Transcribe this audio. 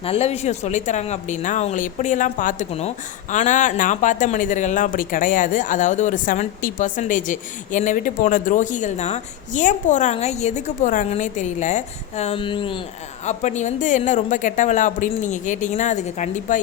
நல்ல விஷயம் சொல்லித்தராங்க அப்படின்னா அவங்கள எப்படியெல்லாம் பார்த்துக்கணும். ஆனால் நான் பார்த்த மனிதர்கள்லாம் அப்படி கிடையாது. அதாவது ஒரு 70% என்னை விட்டு போன துரோகிகள் தான். ஏன் போகிறாங்க, எதுக்கு போகிறாங்கன்னே தெரியல. அப்போ நீ வந்து என்ன ரொம்ப கெட்டவளா அப்படின்னு நீங்கள் கேட்டிங்கன்னா அதுக்கு கண்டிப்பாக.